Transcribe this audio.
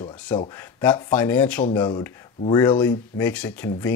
To us. So that financial node really makes it convenient.